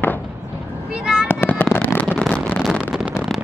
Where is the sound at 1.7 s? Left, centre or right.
Left.